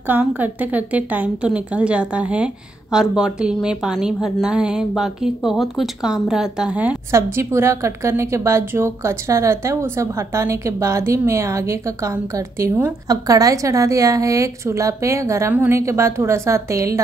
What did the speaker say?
काम करते करते टाइम तो निकल जाता है और बॉटल में पानी भरना है, बाकी बहुत कुछ काम रहता है। सब्जी पूरा कट करने के बाद जो कचरा रहता है वो सब हटाने के बाद ही मैं आगे का काम करती हूँ। अब कढ़ाई चढ़ा दिया है एक चूल्हा पे, गरम होने के बाद थोड़ा सा तेल।